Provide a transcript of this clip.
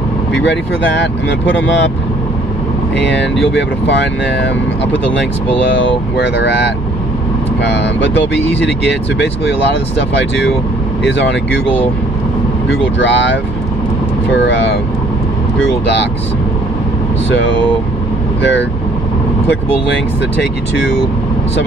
Be ready for that. I'm gonna put them up and you'll be able to find them. I'll put the links below where they're at, but they'll be easy to get. So basically a lot of the stuff I do is on a Google Drive for Google Docs. So they're clickable links that take you to some